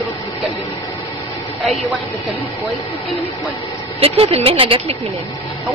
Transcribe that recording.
بتكلميه، اي واحد بيكلمك كويس بتكلميه كويس. فكرة المهنة جاتلك منين؟